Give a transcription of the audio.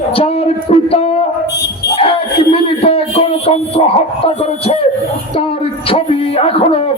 যার পিতা এক মিনিটে গণতন্ত্র হত্যা করেছে, তার ছবি এখনো।